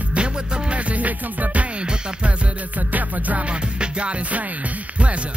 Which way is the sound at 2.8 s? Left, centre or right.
Right.